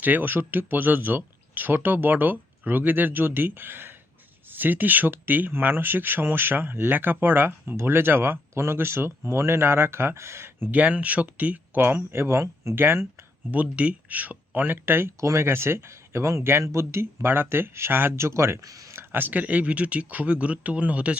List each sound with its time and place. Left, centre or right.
0.0 s speech: right
10.7 s speech: right
13.5 s speech: right
18.6 s speech: right
18.9 s speech: right